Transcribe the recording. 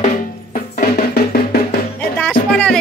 দাসপাড়ার।